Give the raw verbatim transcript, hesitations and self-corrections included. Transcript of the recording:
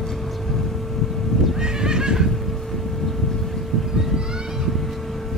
(no speech)